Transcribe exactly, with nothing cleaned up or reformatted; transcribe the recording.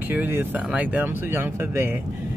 Security or something like that. I'm too young for that.